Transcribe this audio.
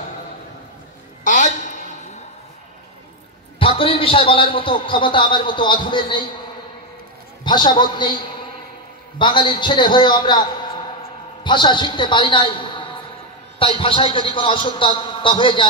আজ ঠাকুরের বিষয় বলার মতো ক্ষমতা আমার মতো অধমের নেই, ভাষাবোধ নেই। বাঙালির ছেলে হয়েও আমরা ভাষা শিখতে পারি নাই, তাই ভাষায় যদি কোনো অশুদ্ধতা হয়ে যায়।